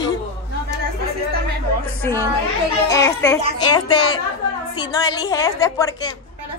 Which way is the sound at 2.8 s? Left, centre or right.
Centre.